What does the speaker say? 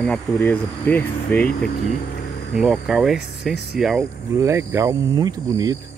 Natureza perfeita aqui, um local essencial, legal, muito bonito.